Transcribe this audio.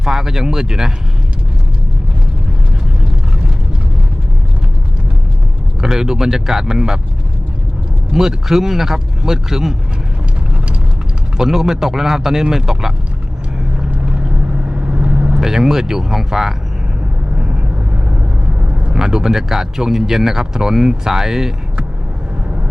ฟ้าก็ยังมืดอยู่นะ ก็เลยดูบรรยากาศมันแบบ มืดครึ้มนะครับ มืดครึ้ม ฝนก็ไม่ตกแล้วนะครับ ตอนนี้ไม่ตกละ แต่ยังมืดอยู่ท้องฟ้า มาดูบรรยากาศช่วงเย็นๆนะครับ ถนนสาย